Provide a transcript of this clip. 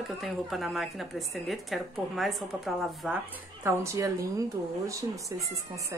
Que eu tenho roupa na máquina pra estender, quero pôr mais roupa pra lavar. Tá um dia lindo hoje, não sei se vocês conseguem.